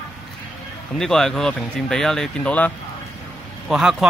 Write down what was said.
咁呢個係佢個屏佔比啊，你見到啦，個黑框。